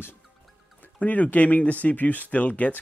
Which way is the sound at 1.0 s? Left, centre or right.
Left.